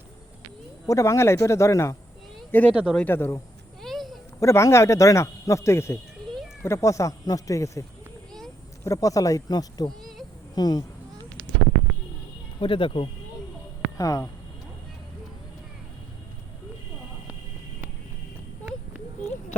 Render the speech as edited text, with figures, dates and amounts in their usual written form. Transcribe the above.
ওটা ভাঙা লাইট, ওটা ধরে না। এই যে এটা ধরো, এটা ধরো। ওটা ভাঙা, ওটা ধরে না, নষ্ট হয়ে গেছে। ওটা পচা, নষ্ট হয়ে গেছে। ওটা পচা লাইট, নষ্ট। ওটা দেখো। হ্যাঁ।